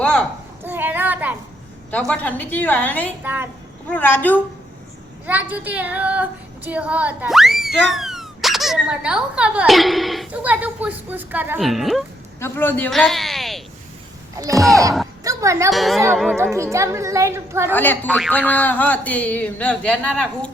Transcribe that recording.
તો હેડો તાન. તો બા ઠંડી ચેવી વાય નહીં? તાન. પેલો રાજુ? રાજુ તેરો જે હો હતા. ચો? એ મને હું ખબર, તું બધું પૂછપૂછ કરે. ને પેલો દેવરાજ? અલે, તું મને પૂછે, હું તો ખીચામાં લઈને ફરું. અલે, તું એક હ તે એમને ધ્યાન ના રાખું.